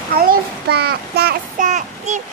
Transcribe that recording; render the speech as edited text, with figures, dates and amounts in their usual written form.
Alif ba ta sa jim.